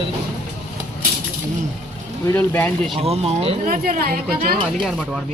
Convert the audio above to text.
వీడియోలు బ్యాన్ చేసి నేను కొంచెం అలిగా అనమాట వాడి.